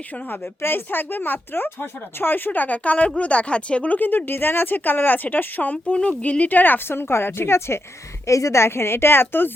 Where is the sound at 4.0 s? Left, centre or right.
Left.